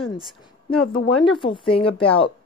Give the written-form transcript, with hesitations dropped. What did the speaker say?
Now, the wonderful thing about